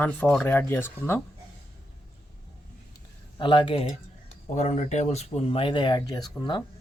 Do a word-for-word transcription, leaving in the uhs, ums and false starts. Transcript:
Corn powder add చేసుకుందాం. అలాగే ఒక రెండు టేబుల్ స్పూన్ మైదా యాడ్ చేసుకుందాం.